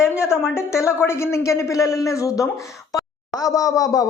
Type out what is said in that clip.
ఏం చేద్దామంటే తెల్ల కోడి కింద ఇంకెన్ని పిల్లలు చూద్దాం. బాబా బాబా.